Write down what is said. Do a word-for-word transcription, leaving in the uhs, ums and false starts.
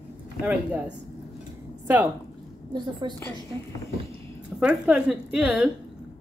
All right, you guys. So, This is the first question. The first question is,